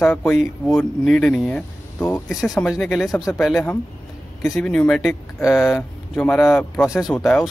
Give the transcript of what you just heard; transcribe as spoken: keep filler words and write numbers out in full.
कोई वो नीड नहीं है। तो इसे समझने के लिए सबसे पहले हम किसी भी न्यूमेटिक जो हमारा प्रोसेस होता है।